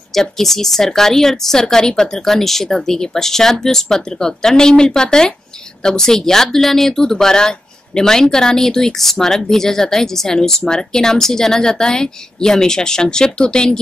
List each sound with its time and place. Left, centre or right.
0.1 s speech: centre